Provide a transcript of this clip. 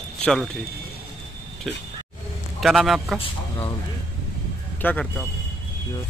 चलो ठीक ठीक। क्या नाम है आपका? राहुल। क्या करते हो आप? ये।